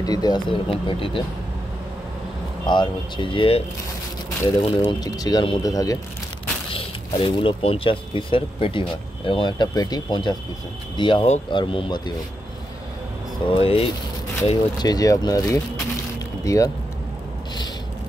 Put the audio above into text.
পেটিতে আছে, এরকম পেটিতে। আর হচ্ছে যে এ দেখুন, এরকম চিকচিকার মধ্যে থাকে। আর এগুলো 50 পিসের পেটি হয়, এরকম একটা পেটি 50 পিসের, দিয়া হোক আর মোমবাতি হোক। তো এই হচ্ছে যে আপনার দিয়া।